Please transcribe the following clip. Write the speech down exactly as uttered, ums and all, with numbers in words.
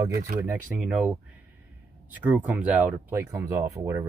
I'll get to it. Next thing you know, screw comes out or plate comes off or whatever.